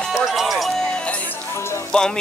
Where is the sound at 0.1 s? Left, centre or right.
Centre.